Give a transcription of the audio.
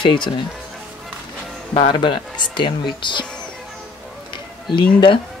Feito, né? Barbara Stanwyck. Linda.